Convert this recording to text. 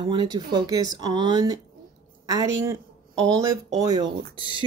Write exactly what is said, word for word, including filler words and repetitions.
I wanted to focus on adding olive oil to